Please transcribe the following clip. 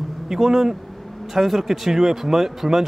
이거는 자연스럽게 진료에 불만족.